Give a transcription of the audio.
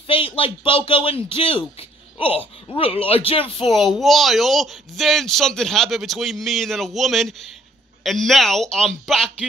Fate like Boco and Duke. Oh, well, I did for a while. Then something happened between me and a woman, and now I'm back in.